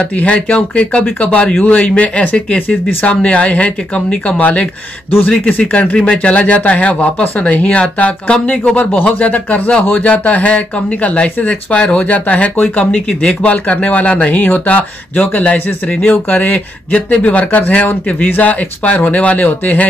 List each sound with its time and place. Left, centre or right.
0.2 s speech: left
1.5 s speech: left